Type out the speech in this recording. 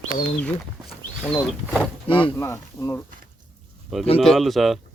15 300 300. 14 sir.